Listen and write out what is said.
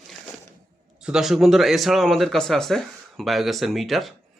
So দর্শক বন্ধুরা, এছাড়াও আমাদের কাছে আছে বায়োগ্যাসের মিটার।